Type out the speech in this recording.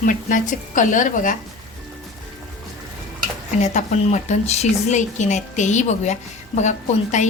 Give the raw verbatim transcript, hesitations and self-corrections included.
मटणाचे कलर बघा. आणि आता आपण मटण शिजलंय की नाही तेही बघूया. बघा, कोणताही.